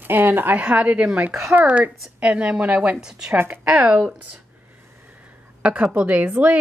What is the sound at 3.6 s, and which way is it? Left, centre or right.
Speech, centre.